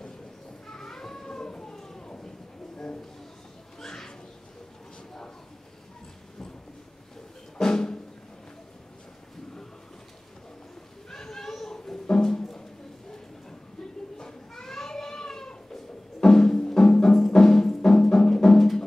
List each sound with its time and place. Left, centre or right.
0.7 s a sound: centre
1.4 s baby cry: left
3.8 s bird: centre
7.5 s music: centre
11.1 s music: centre
14.1 s a sound: centre
16.5 s music: centre